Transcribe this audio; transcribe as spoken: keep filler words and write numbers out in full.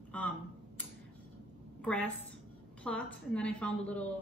um, grass plot, and then I found a little